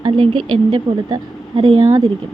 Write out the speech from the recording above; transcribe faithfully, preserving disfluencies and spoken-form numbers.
അല്ലെങ്കിൽ എന്റെ പോലത്തെ അരയാതിരിക്കും.